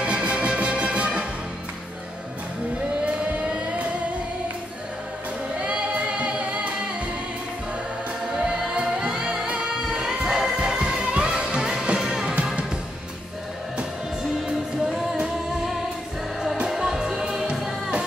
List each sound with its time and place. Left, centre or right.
0.0 s music: right
3.2 s vehicle: right
5.6 s singing: right
8.3 s music: centre
14.8 s music: centre